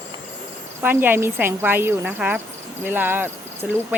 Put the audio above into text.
บ้านใหญ่มีแสงไฟอยู่นะคะ เวลาจะลุกไป